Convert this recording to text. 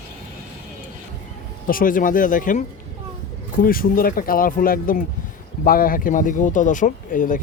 দর্শক, এই যে মাদিরা দেখেন, খুবই সুন্দর একটা কালারফুল একদম বাঘা খাকি মাদি কবুতর। দর্শক, এই যে দেখেন।